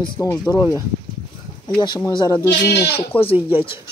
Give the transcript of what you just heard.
Міцного здоров'я. А я ще мою зараз дозніму, що кози їдять.